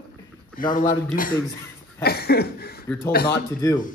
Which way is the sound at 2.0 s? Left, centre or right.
Left.